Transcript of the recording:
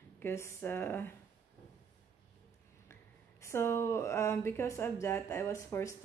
Because of that, I was forced.